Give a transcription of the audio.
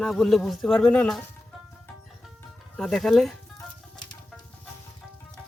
না বললে বুঝতে পারবে না, না না দেখালে।